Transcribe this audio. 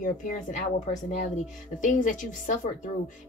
Your appearance and outward personality, the things that you've suffered through.